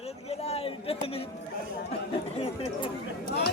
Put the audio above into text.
गेला.